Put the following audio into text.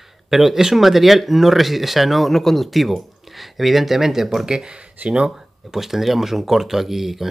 Pero es un material no conductivo, evidentemente, porque si no, pues tendríamos un corto aquí.